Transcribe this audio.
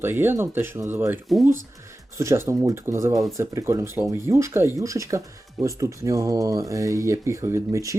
Мутагеном, те, що називають уз. В сучасному мультику називали це прикольним словом юшка, юшечка. Ось тут в нього є піхви від мечів.